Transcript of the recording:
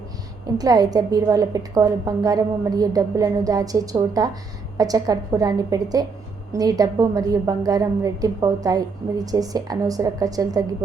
ఇంట్లో అయితే బీరువాలో పెట్టుకోవాలి. బంగారము మరియు డబ్బులను దాచే చోట పచ్చకర్పూరాన్ని పెడితే మీ డబ్బు మరియు బంగారం రెట్టింపు అవుతాయి. మీరు చేసే అనవసర ఖర్చులు తగ్గిపోతాయి.